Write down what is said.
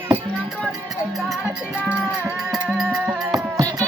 அன்றொரு காலத்தில.